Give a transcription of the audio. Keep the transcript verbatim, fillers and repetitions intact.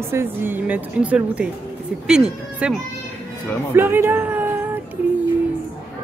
Française, ils mettent une seule bouteille. C'est fini, c'est bon. C'est vraiment Florida.